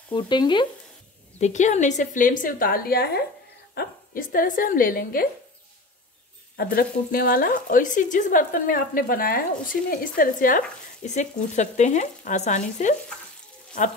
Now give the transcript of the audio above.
कूटेंगे। देखिए हमने इसे फ्लेम से उतार लिया है। अब इस तरह से हम ले लेंगे अदरक कूटने वाला और इसी जिस बर्तन में आपने बनाया है उसी में इस तरह से आप इसे कूट सकते हैं आसानी से। आप।